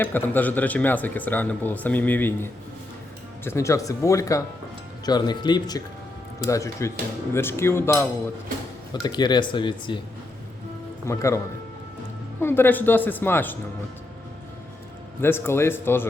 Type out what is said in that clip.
Там навіть, до речі, м'ясо якесь реально було в самій мівіні. Чесничок, цибулька, чорний хлібчик, туди чуть-чуть вершків дав, от. Отакі рисові ці макарони. Ну, до речі, досить смачно. От. Десь колись теж.